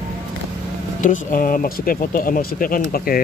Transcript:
Terus maksudnya foto, maksudnya kan pakai